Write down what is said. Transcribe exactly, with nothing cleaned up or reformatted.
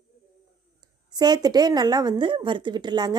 சேர்த்துட்டு நல்லா வந்து வறுத்து விட்டுடலாங்க.